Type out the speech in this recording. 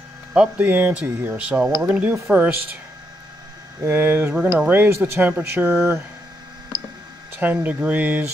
Up the ante here. So what we're going to do first is we're going to raise the temperature 10 degrees.